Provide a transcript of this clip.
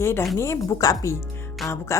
Okay, dah ni buka api. Buka.